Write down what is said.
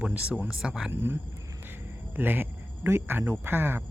บนสวงสวรรค์ และด้วยอานุภาพ